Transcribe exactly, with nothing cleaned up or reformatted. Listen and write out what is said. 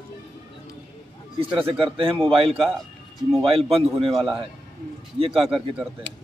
इस तरह से करते हैं मोबाइल का कि मोबाइल बंद होने वाला है, ये कह करके करते हैं।